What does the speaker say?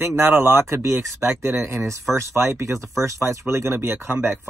Think not a lot could be expected in his first fight because the first fight's really going to be a comeback fight.